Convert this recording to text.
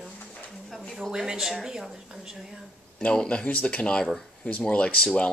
the women should be on the show. Yeah. Now who's the conniver? Who's more like Sue Ellen?